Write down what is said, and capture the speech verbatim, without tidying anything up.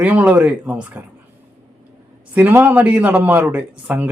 പ്രിയമുള്ളവരെ, നമസ്കാരം. സിനിമാ നടീ നടന്മാരുടെ സംഘ.